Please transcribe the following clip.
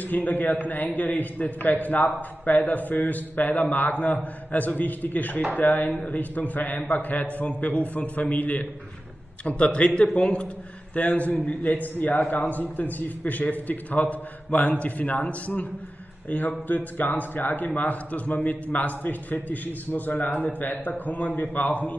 Kindergärten eingerichtet, bei Knapp, bei der Föst, bei der Magna, also wichtige Schritte in Richtung Vereinbarkeit von Beruf und Familie. Und der dritte Punkt, der uns im letzten Jahr ganz intensiv beschäftigt hat, waren die Finanzen. Ich habe dort ganz klar gemacht, dass wir mit Maastricht-Fetischismus allein nicht weiterkommen. Wir brauchen